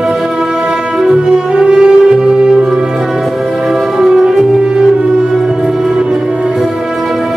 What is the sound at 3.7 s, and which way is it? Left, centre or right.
Music, centre.